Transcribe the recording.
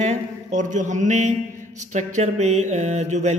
है और जो हमने स्ट्रक्चर पे जो वैल्यू।